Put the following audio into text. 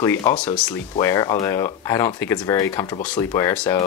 Also sleepwear, although I don't think it's very comfortable sleepwear, so